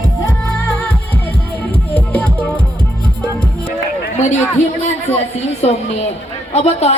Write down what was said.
เมื่อดีทีมงานเสือสีสมนี่อบต.